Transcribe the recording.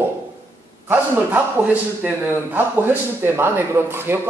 가슴을 닫고 했을 때는 닫고 했을 때만의 그런 타격.